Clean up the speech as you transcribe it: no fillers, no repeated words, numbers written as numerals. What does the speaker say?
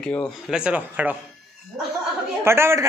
You. ले चलो खड़ो फटाफट।